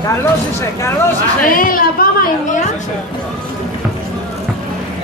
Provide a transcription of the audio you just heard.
Καλός είσαι, καλός είσαι. Έλα, πάμε άλλη μία.